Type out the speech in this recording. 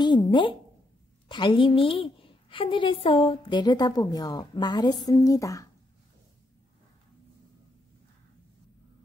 있네? 달님이 하늘에서 내려다보며 말했습니다.